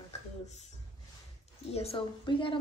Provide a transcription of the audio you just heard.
Cause yeah, so we got a